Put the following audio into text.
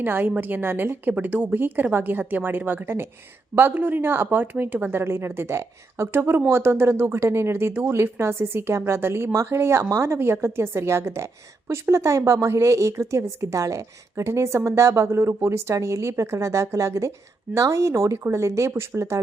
ನಾಯಿ ಮರಿಯನ್ನ ನೆಲಕ್ಕೆ ಬಡಿದು ಭೀಕರವಾಗಿ ಹತ್ಯೆ ಮಾಡಿರುವ ಘಟನೆ ಬಾಗಲೂರಿನ ಅಪಾರ್ಟ್ಮೆಂಟ್ ಒಂದರಲ್ಲಿ ನಡೆದಿದೆ. ಅಕ್ಟೋಬರ್ 31ರಂದು ಘಟನೆ ನಡೆದಿದ್ದು, ಲಿಫ್ಟ್ನ ಸಿಸಿ ಕ್ಯಾಮೆರಾದಲ್ಲಿ ಮಹಿಳೆಯ ಅಮಾನವೀಯ ಕೃತ್ಯ ಸೆರೆಯಾಗಿದೆ. ಪುಷ್ಪಲತಾ ಎಂಬ ಮಹಿಳೆ ಈ ಕೃತ್ಯವೆಸಗಿದ್ದಾಳೆ. ಘಟನೆ ಸಂಬಂಧ ಬಾಗಲೂರು ಪೊಲೀಸ್ ಠಾಣೆಯಲ್ಲಿ ಪ್ರಕರಣ ದಾಖಲಾಗಿದೆ. ನಾಯಿ ನೋಡಿಕೊಳ್ಳಲೆಂದೇ ಪುಷ್ಪಲತಾ.